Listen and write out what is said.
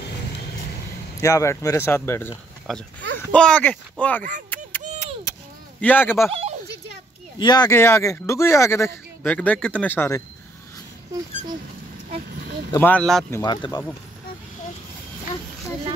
यहाँ बैठ, मेरे साथ बैठ जा, आजा। ओ आगे, ओ आगे, ये आगे बा, ये आगे, ये आगे डुगू, ये आगे देख देख देख कितने सारे। मार लात नहीं मारते बाबू।